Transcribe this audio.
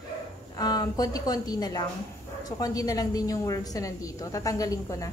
Konti-konti na lang. So, konti na lang din yung worms na nandito. Tatanggalin ko na.